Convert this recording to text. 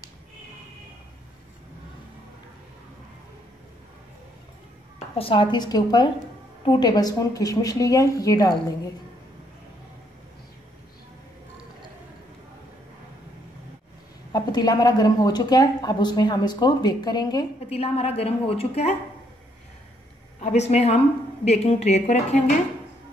और साथ ही इसके ऊपर 2 टेबलस्पून किशमिश ली है, ये डाल देंगे। अब पतीला हमारा गर्म हो चुका है, अब उसमें हम इसको बेक करेंगे। पतीला हमारा गर्म हो चुका है, अब इसमें हम बेकिंग ट्रे को रखेंगे।